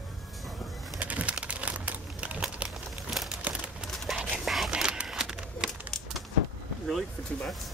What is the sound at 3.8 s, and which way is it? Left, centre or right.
Dog, centre.